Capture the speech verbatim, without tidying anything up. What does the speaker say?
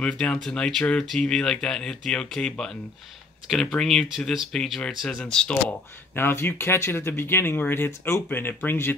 Move down to Nitro T V like that and hit the OK button. It's gonna bring you to this page where it says install. Now if you catch it at the beginning where it hits open, it brings you